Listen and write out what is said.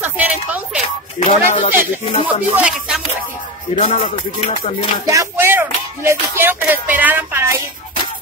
A hacer entonces? Por eso es el motivo de que estamos aquí. ¿Irán a las oficinas también aquí? Ya fueron y les dijeron que se esperaran para ir.